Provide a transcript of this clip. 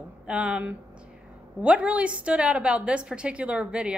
What really stood out about this particular video?